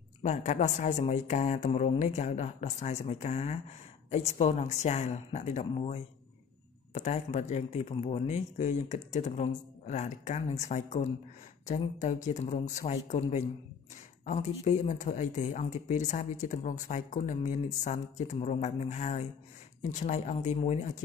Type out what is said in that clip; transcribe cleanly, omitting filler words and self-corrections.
បាទការដោះស្រាយសមីការទម្រង់នេះគេហៅដោះស្រាយសមីការ exponential ថ្នាក់ទី11ប៉ុន្តែកម្រិតយើងទី9នេះគឺយើងគិតជាទម្រង់រ៉ាឌីកាល់និងស្វ័យគុណអញ្ចឹងទៅជាទម្រង់ស្វ័យគុណវិញ។ អង្គទី2អត់មានធ្វើអីទេអង្គទី2ដោយសារវាជាទម្រង់ស្វ័យគុណដែលមាននិស្សន្នជាទម្រង់បែបហ្នឹងហើយយើងឆ្នៃអង្គទី1នេះឲ្យជា